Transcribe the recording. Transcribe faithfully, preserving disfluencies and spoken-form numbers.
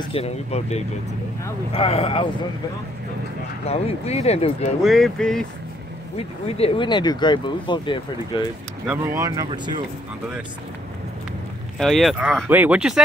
Just kidding. We both did good today. Uh, I was running back. No, we, we didn't do good. We beef. We we did we didn't do great, but we both did pretty good. Number one, number two on the list. Hell yeah. Ah. Wait, what'd you say?